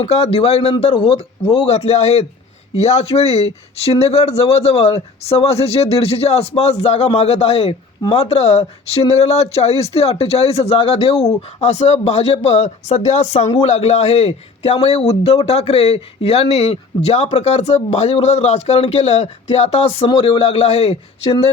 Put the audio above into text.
निवडणुका दिवाळीनंतर होऊ घातल्या आहेत. याचवेळी शिंदेगट जवळजवळ 125 ते 150च्या आसपास जागा मागत आहे. मात्र शिंदेगटाला 40 ते 48 जागा देऊ असं भाजप सध्या सांगू लागलं आहे. त्यामुळे उद्धव ठाकरे यांनी ज्या प्रकारचं भाजपविरोधात राजकारण केलं ते आता समोर येऊ लागलं आहे. शिंदे.